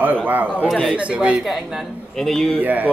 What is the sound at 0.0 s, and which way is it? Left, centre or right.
Speech, right.